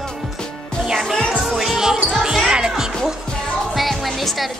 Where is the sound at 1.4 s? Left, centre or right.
Centre.